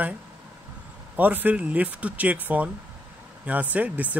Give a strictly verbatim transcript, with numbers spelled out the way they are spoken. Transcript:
है और फिर lift to check phone यहाँ से डिसेबल।